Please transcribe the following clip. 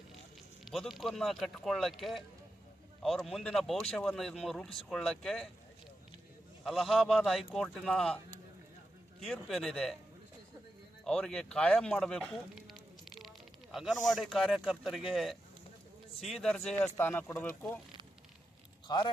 ಬದುಕನ್ನು ಕಟ್ಟಿಕೊಳ್ಳಕ್ಕೆ, ಅವರ ಮುಂದಿನ ಭವಿಷ್ಯವನ್ನು ಇದು ರೂಪಿಸಿಕೊಳ್ಳಕ್ಕೆ ಅಲಹಾಬಾದ್ ಹೈಕೋರ್ಟಿನ ತೀರ್ಪೇನಿದೆ, ಅವರಿಗೆ ಕಾಯಂ ಮಾಡಬೇಕು. ಅಂಗನವಾಡಿ ಕಾರ್ಯಕರ್ತರಿಗೆ ಸಿ ದರ್ಜೆಯ ಸ್ಥಾನ ಕೊಡಬೇಕು. ಕಾರ್ಯ.